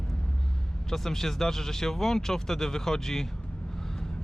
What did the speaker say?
Czasem się zdarzy, że się włączą, wtedy wychodzi.